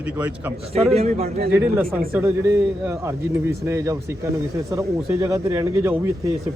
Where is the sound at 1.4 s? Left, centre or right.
Right.